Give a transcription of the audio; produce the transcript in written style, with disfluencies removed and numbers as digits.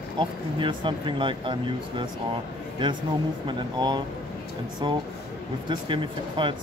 Often hear something like I'm useless or there's no movement at all. And so with this gamified